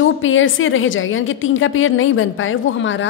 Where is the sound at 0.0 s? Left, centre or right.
Left.